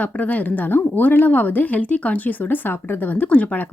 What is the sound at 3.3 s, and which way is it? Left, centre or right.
Speech, left.